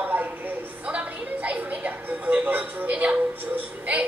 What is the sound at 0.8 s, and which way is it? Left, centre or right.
Music, right.